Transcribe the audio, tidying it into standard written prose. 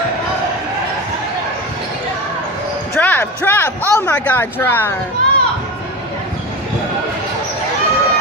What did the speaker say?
Drive, drive. Oh my God, drive.